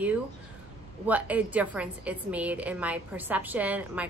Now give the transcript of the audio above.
You what a difference it's made in my perception, my